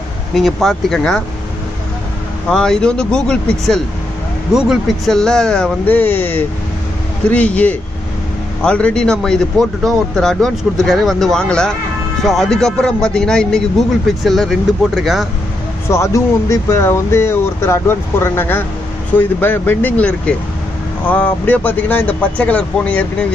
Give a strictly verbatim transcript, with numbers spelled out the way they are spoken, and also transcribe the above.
நீங்கள் பார்த்துக்கங்க. இது வந்து கூகுள் பிக்சல், கூகுள் பிக்சலில் வந்து த்ரீ ஏ ஆல்ரெடி நம்ம இது போட்டுட்டோம். ஒருத்தர் அட்வான்ஸ் கொடுத்துருக்காரு, வந்து வாங்கலை. ஸோ அதுக்கப்புறம் பார்த்தீங்கன்னா இன்றைக்கி கூகுள் பிக்சலில் ரெண்டு போட்டிருக்கேன். ஸோ அதுவும் வந்து இப்போ வந்து ஒருத்தர் அட்வான்ஸ் போடுறேன்னாங்க. ஸோ இது பெ பெண்டிங்கில் இருக்குது. அப்படியே பார்த்தீங்கன்னா இந்த பச்சை கலர் ஃபோனு ஏற்கனவே.